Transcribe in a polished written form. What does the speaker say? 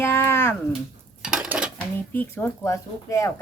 ยม อันนี้พริกสดขัวสุกแล้ว